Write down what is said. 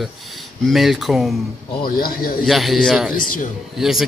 Malcolm. Oh, Yahya is a Christian. Yes, a